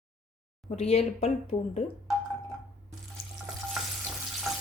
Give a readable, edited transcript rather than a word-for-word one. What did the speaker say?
ஒரு 7 பல் பூண்டு.